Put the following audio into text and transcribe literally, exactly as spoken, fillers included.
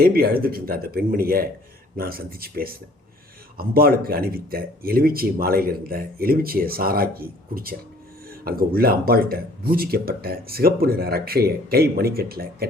தேம்பி அழுதுட்டு இருந்த அந்த பெண்மணியை நான் சந்தித்து பேசினேன். அம்பாளுக்கு அணிவித்த எலுமிச்சை மாலையில் இருந்த எலுமிச்சையை சாராக்கி குடிச்சார். அங்கே உள்ள அம்பாள்கிட்ட பூஜிக்கப்பட்ட சிகப்பு நிற ரக்ஷையை கை மணிக்கட்டில்.